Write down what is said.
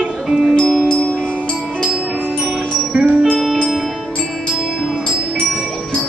(no speech)